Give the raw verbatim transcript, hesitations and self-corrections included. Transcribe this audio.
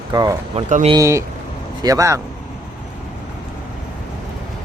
ก็มันก็มีเสียบ้าง